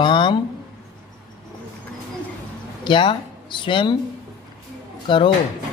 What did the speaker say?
काम क्या स्वयं करो।